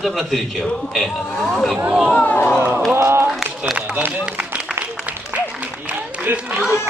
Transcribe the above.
환자분한테 드릴게요. 예, 드리고. 자, 그다음에 이 드레스.